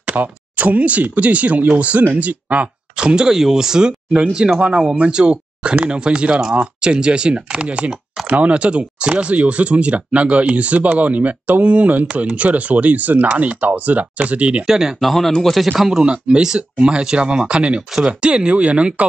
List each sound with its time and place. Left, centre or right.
0.0 s speech: right
3.0 s speech: centre
14.7 s speech: centre
15.0 s speech: centre; by 19.0 s right